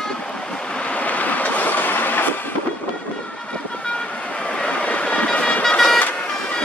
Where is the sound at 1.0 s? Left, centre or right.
Left.